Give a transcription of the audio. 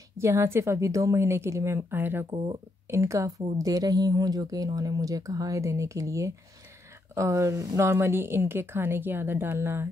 यहाँ सिर्फ अभी 2 महीने के लिए मैं आयरा को इनका फूड दे रही हूँ जो कि इन्होंने मुझे कहा है देने के लिए। और नॉर्मली इनके खाने की आदत डालना।